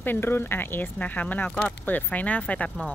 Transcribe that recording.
เป็นรุ่น RS นะคะมะนาวก็เปิดไฟหน้าไฟตัดหมอก